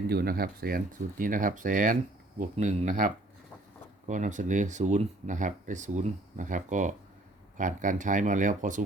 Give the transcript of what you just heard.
อยู่นะครับแสนสูตรนี้นะครับแสนบวก1นะครับ ก็นำเสนอ0นะครับได้0นะครับ ก็ ผ่านการใช้มาแล้วพอสม